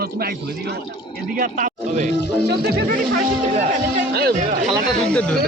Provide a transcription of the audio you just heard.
তুমি আইছো এদিকে, এদিকে আর তা হবে। 14 ফেব্রুয়ারি সরস্বতী পূজা, ভ্যালেন্টাইন। খেলাটা।